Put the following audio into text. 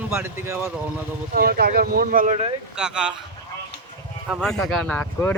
বাড়ির দিকে আবার রওনা দেবো। আমার কাকার মন ভালো নাই। কাকা। আমার কাকা না করে।